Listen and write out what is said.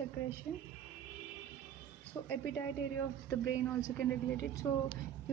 Secretion. So appetite area of the brain also can regulate it. So